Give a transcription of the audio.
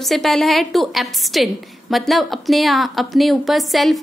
सबसे पहला है टू एब्सटेन, मतलब अपने ऊपर सेल्फ।